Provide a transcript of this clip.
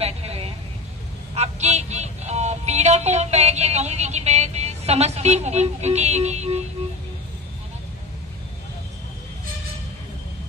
बैठे हुए हैं। आपकी पीड़ा को मैं ये कहूंगी कि मैं समझती हूँ, क्योंकि।